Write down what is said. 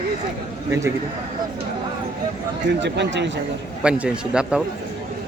त्यांचे किती? त्यांचे 85,000. 85. दातावर?